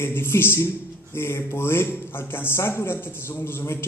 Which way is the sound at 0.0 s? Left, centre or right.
Left.